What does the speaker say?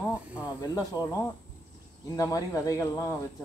வெள்ளை சோளம், இந்த மாதிரி விதைகள்லாம் வச்சு.